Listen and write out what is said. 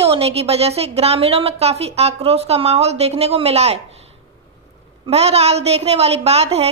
होने की वजह से ग्रामीणों में काफी आक्रोश का माहौल देखने को मिला है। बहरहाल देखने वाली बात है।